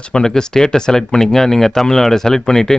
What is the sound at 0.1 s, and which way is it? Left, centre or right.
Speech, centre.